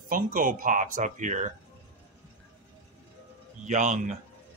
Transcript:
Funko Pops up here. Young.